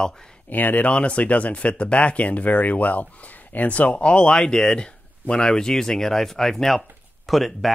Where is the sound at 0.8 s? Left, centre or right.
Left.